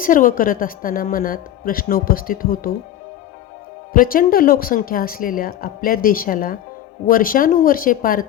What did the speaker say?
सर्व करत असताना मनात प्रश्न उपस्थित होतो, प्रचंड लोकसंख्या असलेल्या आपल्या देशाला वर्षानुवर्षे पार.